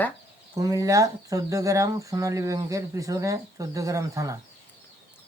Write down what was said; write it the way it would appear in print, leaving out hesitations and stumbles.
কুমিল্লা 14 গ্রাম সোনালী ব্যাংকের পিছনে, 14 গ্রাম থানা।